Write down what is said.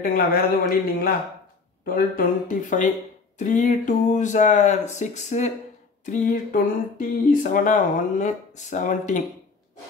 ரைட்டுங்களா? வேறு எதுவும் வழி இல்லைங்களா? 12 25 3 2 are 6 3 27 1 17.